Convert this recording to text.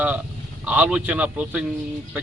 ఆలోచన ప్రోత్సహింప.